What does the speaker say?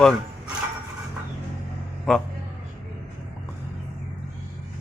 One.